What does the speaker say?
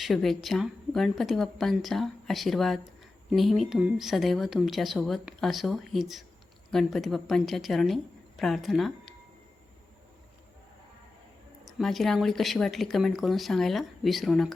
शुभेच्छा. गणपती बाप्पांचा आशीर्वाद नेहमी सदैव तुमच्यासोबत असो, हीच गणपती बाप्पांच्या चरणी प्रार्थना. माझी रांगोळी कशी वाटली कमेंट करून सांगायला विसरू नका.